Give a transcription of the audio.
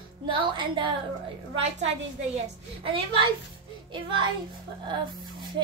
No, and the right side is the yes. And if I